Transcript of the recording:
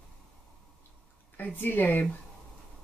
Отделяем.